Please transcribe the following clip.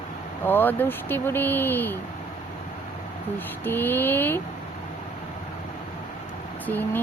ও দুষ্টি বুড়ি, দুষ্টি চিনি।